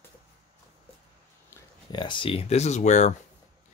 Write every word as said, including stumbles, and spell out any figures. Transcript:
Yeah, see, this is where